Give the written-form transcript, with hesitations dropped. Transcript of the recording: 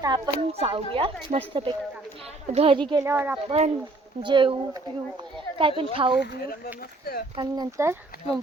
आता आपण जाऊया मस्तपैकी. घरी गेल्यावर आपण जेवू पिऊ, काय पण खाऊ पिऊ आणि नंतर.